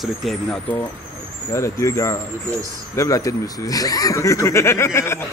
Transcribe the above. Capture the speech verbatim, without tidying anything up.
C'est le Terminator. Regarde les deux gars. Lève la tête, monsieur.